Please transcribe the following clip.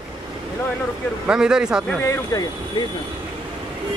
Hello hello, रुकिए रुकिए। Ma'am इधर ही साथ में। यही रुक जाइए प्लीज मैम।